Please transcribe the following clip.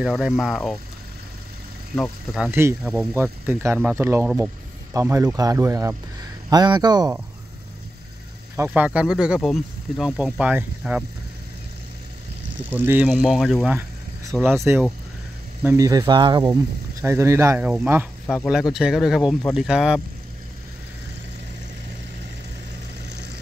เราได้มาออก นอกสถานที่ครับผมก็เป็นการมาทดลองระบบปั๊มให้ลูกค้าด้วยนะครับเอายังไงก็ ฝากกันไว้ด้วยครับผมพี่น้องปองปายนะครับ ทุกคนดีมองกันอยู่นะโซลาร์เซลล์ ไม่มีไฟฟ้าครับผมใช้ตัวนี้ได้ครับผมเอาฝากกดไลค์กดแชร์กันด้วยครับผมสวัสดีครับ